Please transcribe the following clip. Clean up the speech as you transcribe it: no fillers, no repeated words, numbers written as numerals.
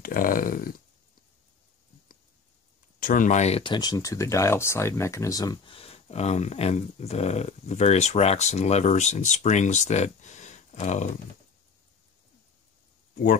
Turn my attention to the dial side mechanism and the various racks and levers and springs that work.